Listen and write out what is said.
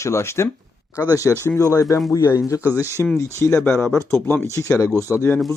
Karşılaştım. Arkadaşlar, şimdi olay, ben bu yayıncı kızı şimdikiyle beraber toplam iki kere ghostladı. Yani bu